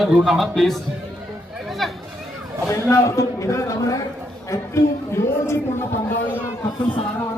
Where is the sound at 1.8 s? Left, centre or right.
Centre.